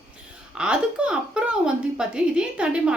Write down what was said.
அதுக்கும் அப்புறம் வந்து பார்த்தீங்கன்னா, இதையும் தாண்டி.